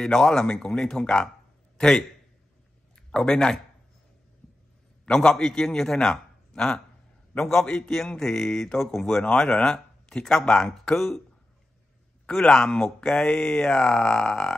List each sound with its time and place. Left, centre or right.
0.0 s speech: centre
3.1 s speech: centre
5.0 s a man's voice: centre
9.2 s speech: centre
12.3 s speech: centre